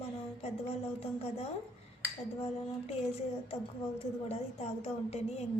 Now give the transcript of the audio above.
మనం పెద్దవాళ్ళు అవుతాం కదా, పెద్దవాళ్ళు అంటే ఏజ్ తక్కువ అవుతుంది కూడా ఇది తాగుతూ ఉంటేనే.